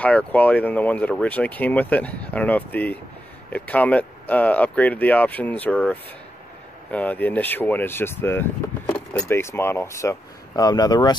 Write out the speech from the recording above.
Higher quality than the ones that originally came with it. I don't know if Comet upgraded the options or if the initial one is just the base model. So now the rest.